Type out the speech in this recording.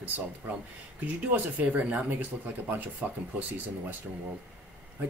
Solve the problem. Could you do us a favor and not make us look like a bunch of fucking pussies in the Western world? Like,